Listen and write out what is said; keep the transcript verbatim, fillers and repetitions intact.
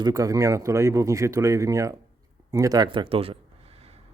Zwykła wymiana tulei, bo w nich się tuleje wymienia nie tak jak w traktorze.